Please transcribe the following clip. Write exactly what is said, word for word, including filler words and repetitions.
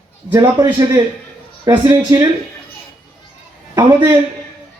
জেলা পরিষদের প্রেসিডেন্ট ছিলেন। আমাদের।